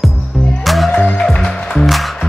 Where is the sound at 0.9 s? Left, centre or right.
Centre.